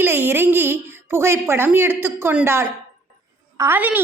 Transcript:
இறங்கி புகைப்படம் எடுத்துக்கொண்டாள். ஆதினி.